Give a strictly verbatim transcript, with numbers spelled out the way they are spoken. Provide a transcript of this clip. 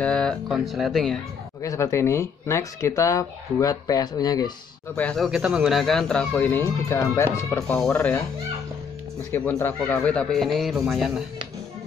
Konsleting ya. Oke, seperti ini. Next kita buat P S U nya guys. Untuk P S U kita menggunakan trafo ini tiga ampere super power ya. Meskipun trafo K W tapi ini lumayan lah.